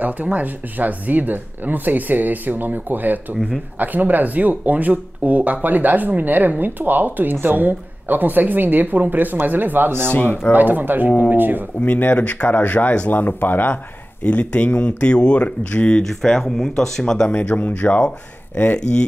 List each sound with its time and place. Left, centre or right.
0.0 s speech: right
10.1 s speech: left
10.5 s speech: right
11.8 s speech: left
14.2 s speech: left
16.0 s speech: centre
17.3 s speech: left